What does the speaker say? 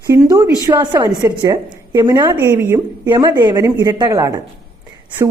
ഹിന്ദു വിശ്വാസം അനുസരിച്ച് യമുനാദേവിയും യമദേവനും ഇരട്ടകളാണ്.